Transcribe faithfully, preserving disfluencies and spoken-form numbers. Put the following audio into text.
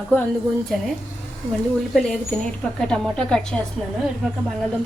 నాకు అందుగురించని. ఇవ్వండి, ఉల్లిపాయలు వేగుతున్నాయి. ఇటు పక్క టమాటా కట్ చేస్తున్నాను, ఇటు పక్క బంగాళదుంప.